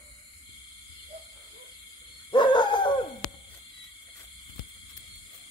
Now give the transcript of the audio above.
(no speech)